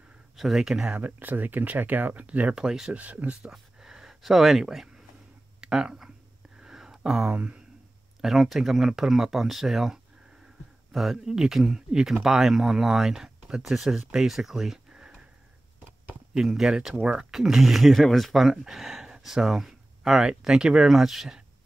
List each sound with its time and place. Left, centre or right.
0.4 s speech: centre
0.9 s speech: right
2.5 s speech: centre
2.9 s speech: right
3.5 s a sound: centre
5.6 s speech: centre
6.6 s a sound: centre
7.3 s speech: right
8.2 s speech: centre
16.3 s speech: centre
17.0 s speech: centre
17.3 s speech: centre